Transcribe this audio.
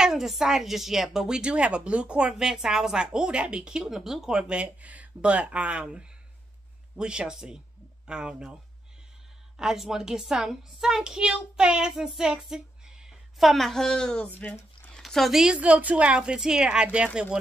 Hasn't decided just yet, but we do have a blue Corvette. So I was like, oh, that'd be cute in the blue Corvette. But we shall see. I don't know. I just want to get something cute, fast, and sexy for my husband. So these little two outfits here, I definitely will